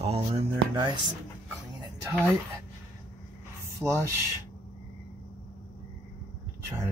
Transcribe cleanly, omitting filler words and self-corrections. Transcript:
All in there nice, clean and tight, flush. Trying